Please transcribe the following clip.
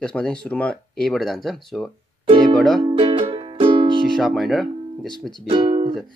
त्यसमा चाहिँ सुरुमा एबाट जान्छ। सो एबाट C sharp minor, त्यसपछि बी।